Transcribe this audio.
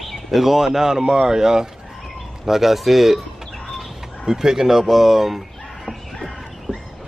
They're going down tomorrow, y'all. Like I said, we picking up.